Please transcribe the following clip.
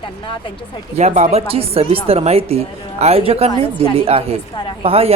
त्यांना त्यांच्यासाठी याबाबतची सविस्तर माहिती आयोजकांनी दिली आहे. पहा.